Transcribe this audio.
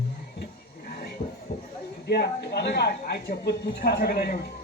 उद्या आई शपथ तूच खा सगळं येऊन.